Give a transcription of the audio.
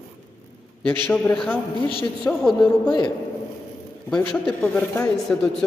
Якщо брехав, більше цього не роби. Бо якщо ти повертаєшся до цього,